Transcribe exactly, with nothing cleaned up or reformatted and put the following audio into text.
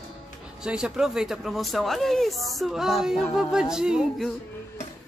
Gente, aproveita a promoção. Olha isso. Ai, o babadinho.